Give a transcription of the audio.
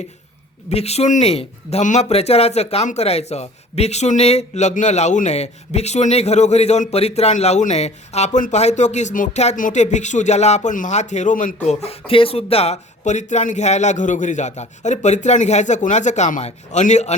भिक्षूंनी धम्म प्रचाराचं काम करायचं, भिक्षूंनी लग्न लावू नये, भिक्षूंनी घरोघरी जाऊन परित्राण लावू नये. आपण पाहतो की मोठ्यात मोठे भिक्षू, ज्याला आपण महाथेरो म्हणतो, ते सुद्धा परित्राण घ्यायला घरोघरी जातात. अरे, परित्राण घ्यायचं कोणाचं काम आहे? आणि